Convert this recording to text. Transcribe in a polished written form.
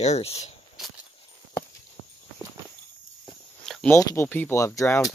Earth. Multiple people have drowned.